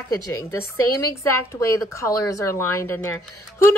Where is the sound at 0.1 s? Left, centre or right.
Centre.